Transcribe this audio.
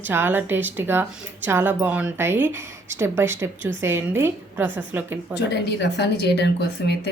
చాలా టేస్టీగా చాలా బాగుంటాయి. Step by step చూసేయండి, ప్రాసెస్లోకి వెళ్ళిపోదాం. చూడండి, రసాన్ని చేయడానికి కోసం అయితే.